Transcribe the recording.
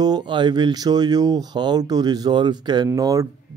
I will show you how to resolve cannot